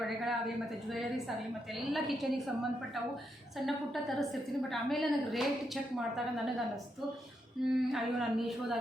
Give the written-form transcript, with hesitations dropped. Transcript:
ಬಳೆಗಳಾಗಲಿ ಮತ್ತು ಜ್ಯುವೆಲರೀಸ್ ಆಗಲಿ ಮತ್ತು ಎಲ್ಲ ಕಿಚನಿಗೆ ಸಂಬಂಧಪಟ್ಟವು ಸಣ್ಣ ಪುಟ್ಟ ತರಿಸ್ತಿರ್ತೀನಿ. ಬಟ್ ಆಮೇಲೆ ನನಗೆ ರೇಟ್ ಚೆಕ್ ಮಾಡಿದಾಗ ನನಗೆ ಅನ್ನಿಸ್ತು, ಅಯ್ಯೋ, ನಾನು ಮೀಶೋದಾಗ.